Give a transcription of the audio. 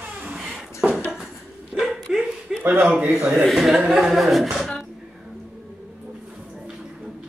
Pojďme, holky, rychle, jeden, jeden, jeden, jeden.